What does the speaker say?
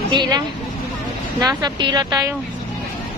Pila. Nasa pila tayo.